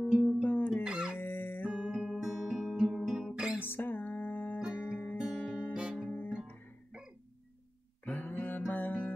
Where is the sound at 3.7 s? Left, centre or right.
Left.